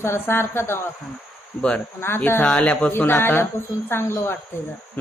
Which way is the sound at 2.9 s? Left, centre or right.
Left.